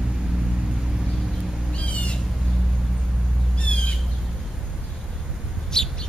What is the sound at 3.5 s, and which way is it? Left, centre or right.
Squawk, left.